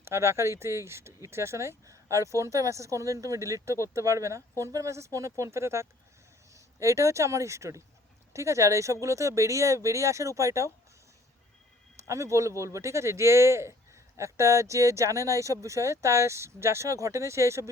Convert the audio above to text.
আর রাখার ইতিহাসও নেই। আর ফোনপে মেসেজ কোনো দিন তুমি ডিলিট তো করতে পারবে না। ফোনপের মেসেজ ফোনপেতে থাক। এইটা হচ্ছে আমার হিস্টোরি, ঠিক আছে? আর এইসবগুলোতে বেরিয়ে বেরিয়ে আসার উপায়টাও আমি বলবো, ঠিক আছে? যে জানে না এইসব বিষয়ে, তার যার সঙ্গে ঘটেনি সে এইসব।